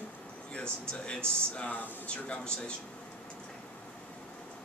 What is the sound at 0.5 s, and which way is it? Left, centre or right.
Speech, centre.